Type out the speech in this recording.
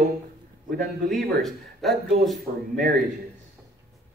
With unbelievers. That goes for marriages.